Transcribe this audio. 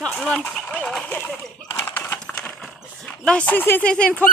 Chọn luôn. Đây, xin không.